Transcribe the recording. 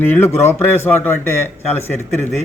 ఇల్లు గృహప్రవేశం అవటం అంటే చాలా చరిత్ర ఇది.